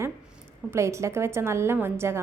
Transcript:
പ്ലേറ്റിലൊക്കെ വെച്ചാൽ നല്ല മൊഞ്ച.